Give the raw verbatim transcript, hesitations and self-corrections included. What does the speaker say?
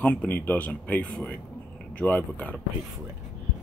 Company doesn't pay for it. The driver gotta pay for it.